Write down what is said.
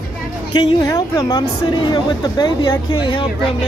Can you help him? I'm sitting here with the baby. I can't help him.